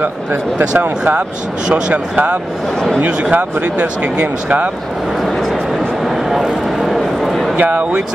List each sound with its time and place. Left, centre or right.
0.0 s speech: right
1.7 s speech: right
6.0 s a sound: centre
7.5 s speech: right